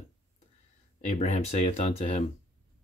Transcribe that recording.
Abraham saith unto him,